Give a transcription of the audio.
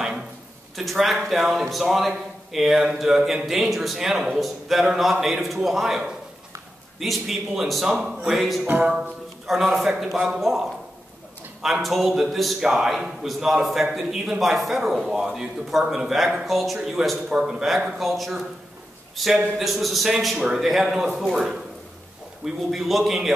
To track down exotic and dangerous animals that are not native to Ohio. These people, in some ways, are not affected by the law. I'm told that this guy was not affected even by federal law. The Department of Agriculture, U.S. Department of Agriculture, said this was a sanctuary. They had no authority. We will be looking at